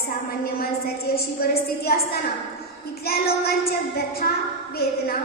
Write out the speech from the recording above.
सामान्य माणसाची अशी परिस्थिती असताना इथल्या लोकांच्या व्यथा, वेदना.